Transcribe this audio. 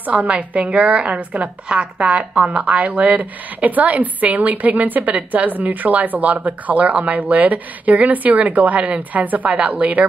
On my finger, and I'm just gonna pack that on the eyelid. It's not insanely pigmented, but it does neutralize a lot of the color on my lid. You're gonna see we're gonna go ahead and intensify that later.